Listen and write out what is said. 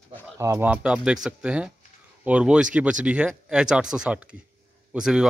हाँ, वहाँ पे आप देख सकते हैं। और वो इसकी बछड़ी है H860 की, उसे भी।